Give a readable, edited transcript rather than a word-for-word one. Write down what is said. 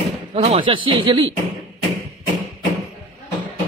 让它往下泄一泄力。